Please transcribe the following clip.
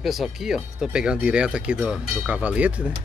Pessoal, aqui, ó, estou pegando direto aqui do cavalete, né?